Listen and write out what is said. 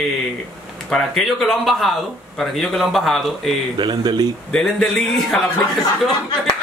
Para aquellos que lo han bajado, denle delete. Denle delete a la aplicación.